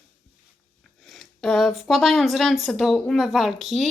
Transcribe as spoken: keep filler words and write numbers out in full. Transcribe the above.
Wkładając ręce do umywalki.